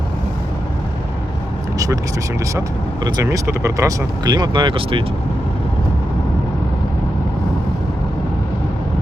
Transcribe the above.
Швидкість 80. Перед цим місто, тепер траса. Клімат на яка стоїть.